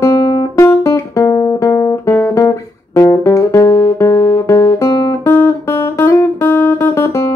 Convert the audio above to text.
(no speech)